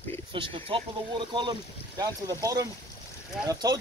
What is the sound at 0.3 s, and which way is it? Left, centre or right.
Speech, right.